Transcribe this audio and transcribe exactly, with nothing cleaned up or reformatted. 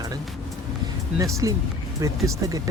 നസ്ലിൻ വ്യത്യസ്ത.